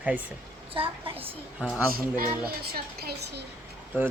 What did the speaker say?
খাইছে। সব খাইছি। হ্যাঁ, আলহামদুলিল্লাহ। সব খাইছি। তো।